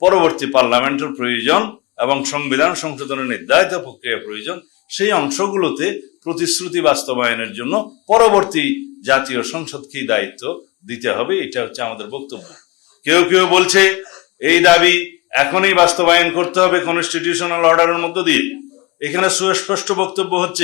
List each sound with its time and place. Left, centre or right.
0.0 s speech: centre